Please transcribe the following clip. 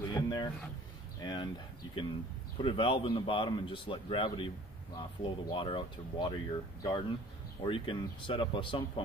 In there, and you can put a valve in the bottom and just let gravity flow the water out to water your garden, or you can set up a sump pump.